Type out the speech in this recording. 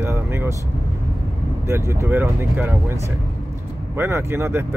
Amigos del youtubero nicaragüense. Bueno, aquí nos despedimos.